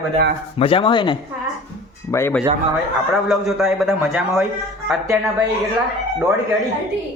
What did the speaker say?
બધા મજામાં હોય ને? ભાઈ, મજામાં હોય. આપણા બ્લોગ જોતા એ બધા મજામાં હોય. અત્યારના ભાઈ કેટલા, 1:30 કે 2:30?